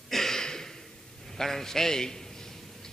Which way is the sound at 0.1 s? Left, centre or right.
Centre.